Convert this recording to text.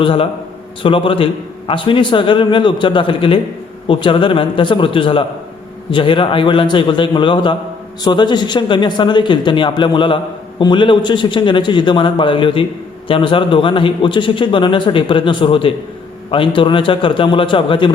झाला. सोलापुरातील अश्विनी सहकारी रुग्णालयात उपचार दाखल केले. उपचारादरम्यान त्याचा मृत्यू झाला. जहीरा आईवडिलांचा एकुलता एक मुलगा होता. स्वतःचे शिक्षण कमी असताना देखील त्यांनी आपल्या मुलाला व मुलीला उच्च शिक्षण देण्याची जिद्द मनात बाळगली होती. त्यानुसार दोघांनाही उच्च शिक्षित बनवण्यासाठी प्रयत्न सुरू होते. ऐन तरुणाच्या कर्त्या मुलाच्या अपघाती.